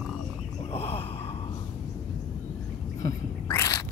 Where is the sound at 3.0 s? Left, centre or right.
Centre.